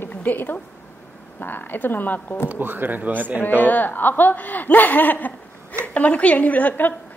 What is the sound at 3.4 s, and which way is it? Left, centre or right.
A woman's voice, left.